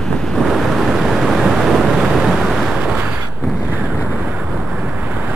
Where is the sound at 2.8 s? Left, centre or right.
Right.